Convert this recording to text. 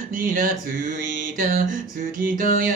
にらついた月と。